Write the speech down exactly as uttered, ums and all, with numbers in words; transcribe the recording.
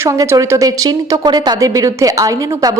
সঙ্গে জড়িতদের চিহ্নিত করে তাদের বিরুদ্ধে আইনানুগ ব্যবস্থা।